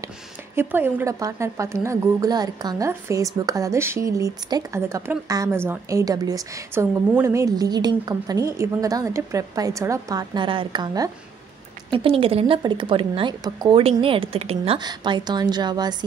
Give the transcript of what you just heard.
இப்போ இவங்களோட பார்ட்னர் பார்த்தீங்கன்னா கூகுளாக இருக்காங்க, ஃபேஸ்புக் அதாவது she leads tech, அதுக்கப்புறம் அமேசான் AWS. So இவங்க மூணுமே லீடிங் கம்பெனி. இவங்க தான் வந்துட்டு ப்ரெப்பைட்ஸோட பார்ட்னராக இருக்காங்க. இப்போ நீங்கள் இதில் என்ன படிக்க போகிறீங்கன்னா, இப்போ கோடிங்னு எடுத்துக்கிட்டிங்கன்னா பைத்தான், ஜாவா, C.